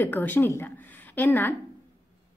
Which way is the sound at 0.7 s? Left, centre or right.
Left.